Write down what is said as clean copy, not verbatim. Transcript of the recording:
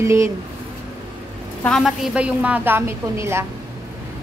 Bilhin. Saka matibay yung mga gamit po nila.